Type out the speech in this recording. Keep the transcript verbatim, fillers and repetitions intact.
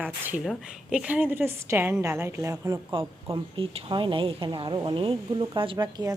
কাজ ছিল। এখানে দুটো স্ট্যান্ড ডালা, এটা এখনও কমপ্লিট হয় নাই, এখানে আরও অনেকগুলো কাজ বাকি আছে।